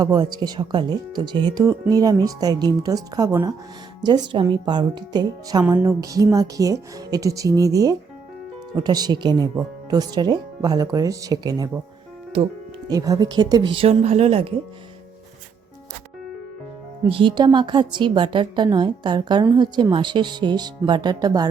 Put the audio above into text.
খাবো আজকে সকালে। তো যেহেতু নিরামিষ তাই ডিম টোস্ট খাবো না, জাস্ট আমি পাউরুটিতে সামান্য ঘি মাখিয়ে একটু চিনি দিয়ে ওটা সেঁকে নেব, টোস্টারে ভালো করে সেঁকে নেব। তো এভাবে খেতে ভীষণ ভালো লাগে। ঘিটা মাখাচ্ছি, বাটারটা নয়, তার কারণ হচ্ছে মাসের শেষ, বাটারটা 12।